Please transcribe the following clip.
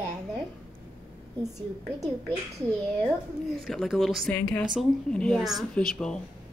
He's super duper cute. He's got like a little sandcastle in his fishbowl.